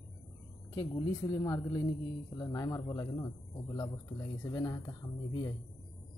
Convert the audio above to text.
के गुली सुली मार दिले कि केला নাই मारबो लगे न, ओ बोला वस्तु लगे से ना है तो हमने भी आई।